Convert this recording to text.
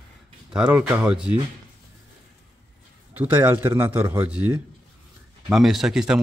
Ta rolka chodzi. Tutaj alternator chodzi. Mamy jeszcze jakieś tam